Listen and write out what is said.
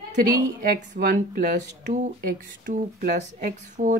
3x1 plus 2x2 plus x4.